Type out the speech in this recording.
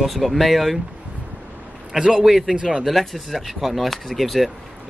Also got mayo. There's a lot of weird things going on. The lettuce is actually quite nice because it gives it a